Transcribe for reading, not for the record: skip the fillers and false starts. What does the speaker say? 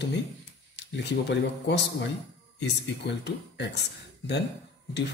তুমি লিখিব পাৰিবা cos y is equal to x. Then.